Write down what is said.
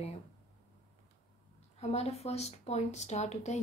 हमारा first point start होता है।